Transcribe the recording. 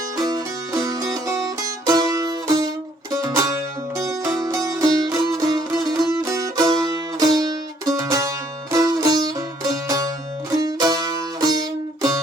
(no speech)